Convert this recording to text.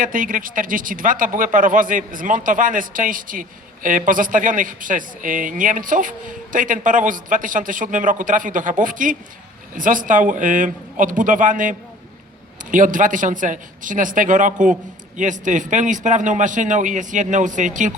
TY42 to były parowozy zmontowane z części pozostawionych przez Niemców. Tutaj ten parowóz w 2007 roku trafił do Chabówki, został odbudowany i od 2013 roku jest w pełni sprawną maszyną i jest jedną z kilku